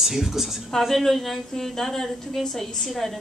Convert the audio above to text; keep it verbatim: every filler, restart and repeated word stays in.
征服させる。 바벨론이라는 그 나라를 통해서 이스라엘을.